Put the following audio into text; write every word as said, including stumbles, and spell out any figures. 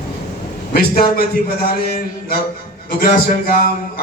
વિસ્તારમાંથી પધારેલ દુગરાસણ ગામ.